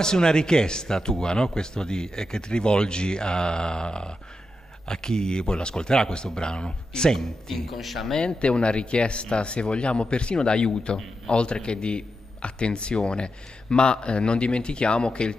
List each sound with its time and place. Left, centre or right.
0.0 s speech: centre
7.7 s speech: centre
8.1 s speech: left